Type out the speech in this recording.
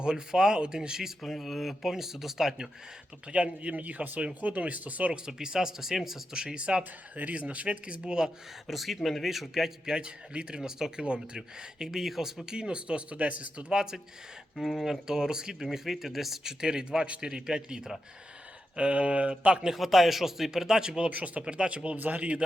Гольфа 1,6 повністю достатньо. Тобто я їм їхав своїм ходом і 140, 150, 170, 160, різна швидкість була. Розхід в мене вийшов 5,5 літрів на 100 км. Якби їхав спокійно 100, 110, 120, то розхід би міг вийти десь 4,2, 4,5 літра. Так, не вистачає шостої передачі, була б шоста передача, було б взагалі.